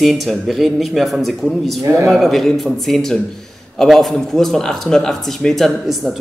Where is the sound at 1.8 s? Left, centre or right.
Right.